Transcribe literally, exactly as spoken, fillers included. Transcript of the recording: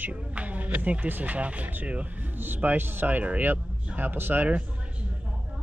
Shoot. I think this is apple too. Spice cider, yep. Apple cider.